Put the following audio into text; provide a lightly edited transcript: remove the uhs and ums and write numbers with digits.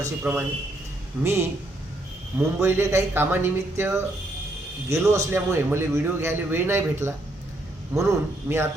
वर्षीप्रमाणे मी मुंबईले काही कामानिमित्त गेलो असल्यामुळे मला व्हिडिओ घ्यायला वेळ नाही भेटला, म्हणून मी आता.